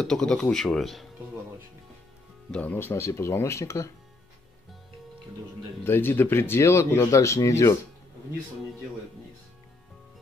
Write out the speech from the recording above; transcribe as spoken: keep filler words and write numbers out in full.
Только докручивает. Позвоночник. Да, нос на оси позвоночника. Дойди до предела, куда дальше не вниз, идет. Вниз он не делает, вниз.